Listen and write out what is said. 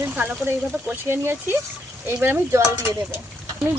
ভালো করে এইভাবে কষিয়ে নিয়েছি। এইবার আমি জল দিয়ে দেবো। আমি।